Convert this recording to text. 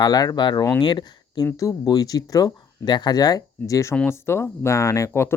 Colour বা রঙের কিন্তু বৈচিত্র্য দেখা যায়, যে সমস্ত মানে কত।